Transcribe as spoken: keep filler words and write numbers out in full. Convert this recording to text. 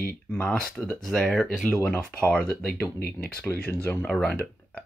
Mast that's there is low enough power that they don't need an exclusion zone around it.